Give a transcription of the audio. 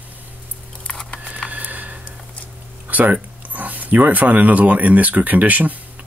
So you won't find another one in this good condition.